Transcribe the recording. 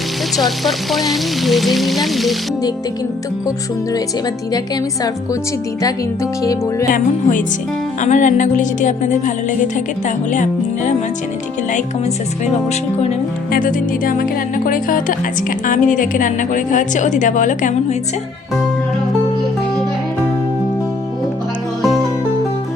তো চটপট করে আমি ভেজে নিলাম। দেখুন, দেখতে কিন্তু খুব সুন্দর হয়েছে। এবার দিদাকে আমি সার্ভ করছি, দিদা কিন্তু খেয়ে বলবে এমন হয়েছে। আমার রান্নাগুলি যদি আপনাদের ভালো লেগে থাকে তাহলে আপনারা আমার চ্যানেলটিকে like, comment, subscribe অবশ্যই করে নেবেন। এতদিন দিদা আমাকে রান্না করে খাওয়াতো, আজকে আমি দিদাকে রান্না করে খাওয়াচ্ছি। ও দিদা, বলো কেমন হয়েছে? আপনারাও করিয়ে খাইয়ে দেখেন, খুব ভালো হয়েছে।